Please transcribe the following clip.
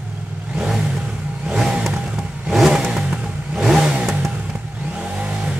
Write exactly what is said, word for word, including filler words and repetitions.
(no speech)